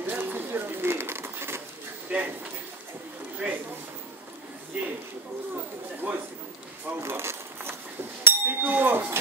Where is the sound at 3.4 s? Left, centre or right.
Right.